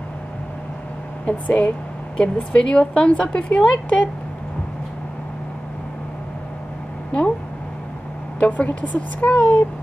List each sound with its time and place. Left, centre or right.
1.2 s a woman's voice: left
2.6 s a woman's voice: centre
8.4 s a woman's voice: left